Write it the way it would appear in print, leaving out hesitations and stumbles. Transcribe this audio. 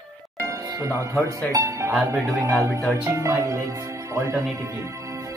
So now third set I'll be touching my legs alternatively.